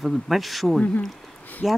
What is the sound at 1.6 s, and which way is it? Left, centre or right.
Speech, centre.